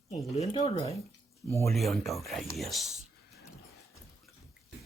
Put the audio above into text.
মঙ্গোলিয়ানটাও dry. মঙ্গোলিয়ানটাও dry, yes.